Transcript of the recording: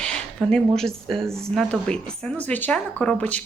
Вони можуть знадобитися. Ну, звичайно, коробочки.